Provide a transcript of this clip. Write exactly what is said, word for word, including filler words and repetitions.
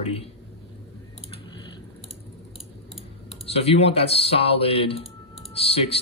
So if you want that solid six.